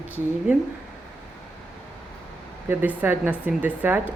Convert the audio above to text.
Такий він. 50 на 70.